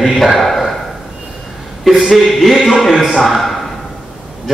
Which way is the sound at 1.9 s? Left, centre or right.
Centre.